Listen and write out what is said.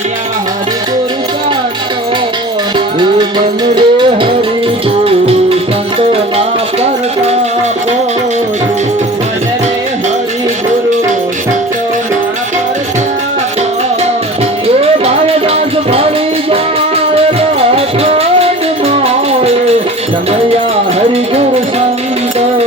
હરિ ગુરુ સંતો. એ મન રે હરિ ગુરુ સંતોના પરતાપો. મન રે હરિ ગુરુ સંતોના પરતાપ. એ ભાવદાસ ભળી જાય લખન મોય, સમૈયા હરિ ગુરુ સંતો.